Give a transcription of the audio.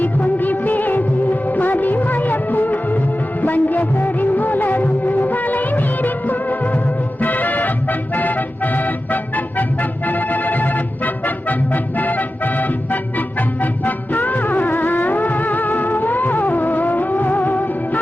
கொஞ்சி பேசி மதிமயக்கும் வஞ்சகரின் உலரும் வலை மீறிக்கும்.